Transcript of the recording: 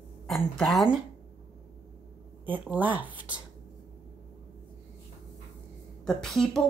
And then it left. The people